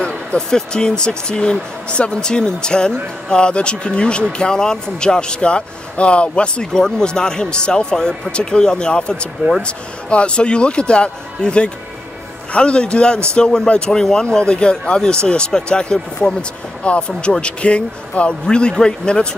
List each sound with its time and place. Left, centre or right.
0.0 s speech: centre